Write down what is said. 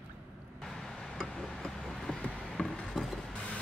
(no speech)